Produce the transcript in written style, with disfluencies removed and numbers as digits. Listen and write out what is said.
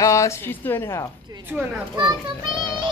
She's 2.5. 2.5. Oh.